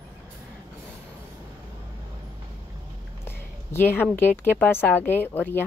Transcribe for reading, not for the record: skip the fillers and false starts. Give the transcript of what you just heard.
ये हम गेट के पास आ गए और यहाँ।